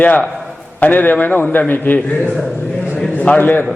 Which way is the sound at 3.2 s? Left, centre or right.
Left.